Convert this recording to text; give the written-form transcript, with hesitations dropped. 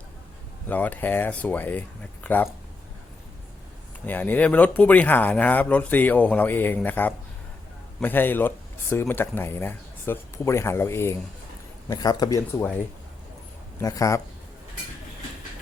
ล้อแท้สวยนะครับ เนี่ยอันนี้เป็นรถผู้บริหารนะครับ รถ CEO ของเราเองนะครับ ไม่ใช่รถซื้อมาจากไหนนะรถผู้บริหารเราเอง นะครับ ทะเบียนสวย นะครับ